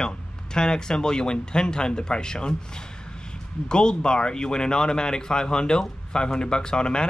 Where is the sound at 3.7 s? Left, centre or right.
Left.